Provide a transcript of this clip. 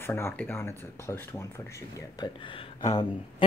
For an octagon, it's as close to 1 foot as you can get. But